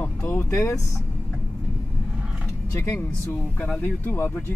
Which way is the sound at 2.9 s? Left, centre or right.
Left.